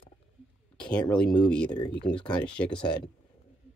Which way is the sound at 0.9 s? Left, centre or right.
Centre.